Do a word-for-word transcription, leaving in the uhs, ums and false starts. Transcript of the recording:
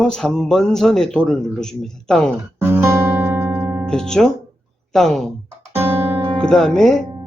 삼 번 선에 도를 눌러줍니다. 땅. 됐죠? 땅. 그 다음에.